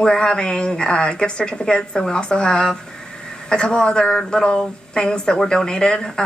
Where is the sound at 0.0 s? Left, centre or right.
Centre.